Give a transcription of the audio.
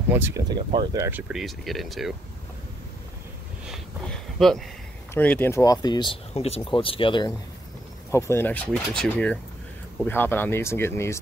Once you can take it apart, they're actually pretty easy to get into. But we're gonna get the info off these. We'll get some quotes together, and hopefully the next week or two here, we'll be hopping on these and getting these.